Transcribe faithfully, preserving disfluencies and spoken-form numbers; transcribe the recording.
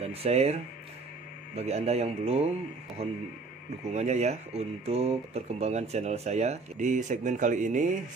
Dan share. Bagi Anda yang belum, mohon dukungannya ya untuk perkembangan channel saya. Di segmen kali ini.